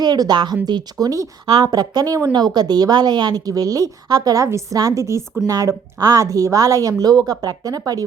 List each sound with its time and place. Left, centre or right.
0.0 s a woman's voice: right
4.4 s a woman's voice: right
5.5 s a woman's voice: right